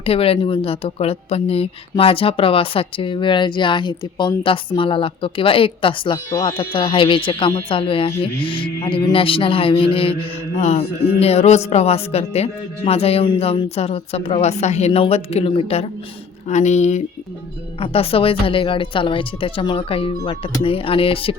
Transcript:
कुठे वेळ निघून जातो कळत पण नाही. माझ्या प्रवासाची वेळ जी आहे ती पाऊण तास मला लागतो किंवा 1 तास लागतो. आता तर हायवेचे कामं चालू आहे आणि मी नॅशनल हायवेने रोज प्रवास करते. माझा येऊन जाऊनचा रोजचा प्रवास आहे 90 किलोमीटर आणि आता सवय झाली आहे गाडी चालवायची, त्याच्यामुळं काही वाटत नाही आणि.